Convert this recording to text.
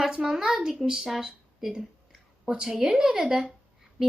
Apartmanlar dikmişler dedim. O çayır nerede?